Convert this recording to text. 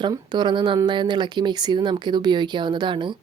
തുറന്ന് നന്നായി ഒന്ന് ഇളക്കി മിക്സ് ചെയ്ത് നമുക്കിത് ഉപയോഗിക്കാവുന്നതാണ്.